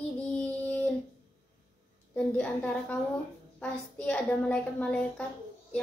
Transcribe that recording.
Dan di antara kamu pasti ada malaikat-malaikat.